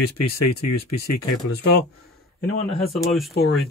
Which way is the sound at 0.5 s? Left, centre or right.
Left.